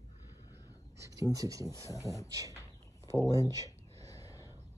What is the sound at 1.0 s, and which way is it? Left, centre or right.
Speech, centre.